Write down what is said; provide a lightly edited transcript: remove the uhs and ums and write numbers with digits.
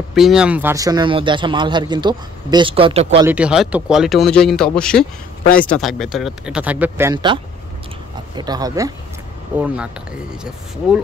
Premium ভার্সনের মধ্যে আসা মালহার কিন্তু বেশ কয়েকটা কোয়ালিটি হয়, তো কোয়ালিটি অনুযায়ী কিন্তু অবশ্যই প্রাইসটা থাকবে। তো এটা থাকবে প্যান্টটা, আর এটা হবে ওড়নাটা। এই যে ফুল।